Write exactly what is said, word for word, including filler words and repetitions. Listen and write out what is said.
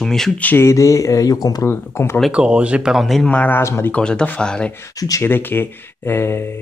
Mi succede, eh, io compro, compro le cose, però nel marasma di cose da fare succede che eh,